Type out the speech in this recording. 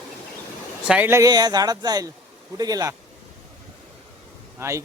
साईडला घे, या झाडात जाईल. कुठे गेला? हा.